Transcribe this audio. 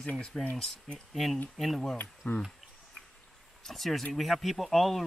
Experience in the world. Seriously, we have people all